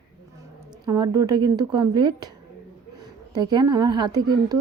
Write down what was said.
আমার ডোটা কিন্তু কমপ্লিট। দেখেন আমার হাতে কিন্তু।